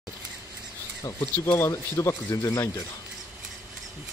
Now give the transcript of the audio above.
なんかこっち側はフィードバック全然ないんだよな。